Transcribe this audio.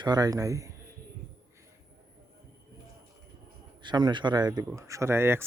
সরাই নাই, সামনে সরাই দিব, সরাই এক।